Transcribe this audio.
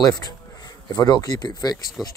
Lift if I don't keep it fixed, because